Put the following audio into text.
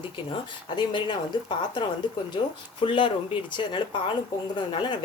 கொதிக்கணும். அதே மாதிரி நான் வந்து பாத்திரம் வந்து கொஞ்சம் ஃபுல்லாக ரொம்பிடுச்சு. அதனால் பாலும் பொங்குனதுனால நான்.